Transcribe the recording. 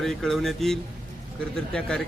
कळवण्यात येईल. खरं तर त्या.